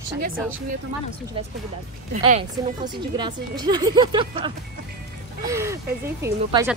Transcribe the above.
Tinha assim, a gente não ia tomar não se não tivesse convidado. É, se não fosse de graça a gente não ia tomar. Mas enfim, meu pai já